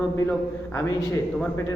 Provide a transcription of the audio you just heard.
লোক, আমি সে তোমার পেটের।